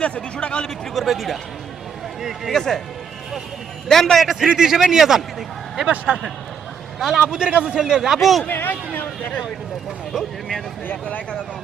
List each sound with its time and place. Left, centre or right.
0.0 s speech: centre
1.0 s speech: centre
2.5 s speech: centre
3.8 s speech: centre
4.2 s a man's voice: centre
5.8 s a man's voice: right; by 8.4 s centre
8.4 s speech: left
10.1 s speech: centre
11.0 s speech: left